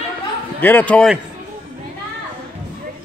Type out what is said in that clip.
Get it, Tori.